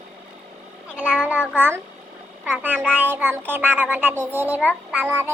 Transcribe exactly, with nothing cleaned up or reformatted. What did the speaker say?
এগুলো হলো গম। প্রথমে আমরা এই গমকে বারো ঘন্টা ভিজিয়ে নিব ভালোভাবে।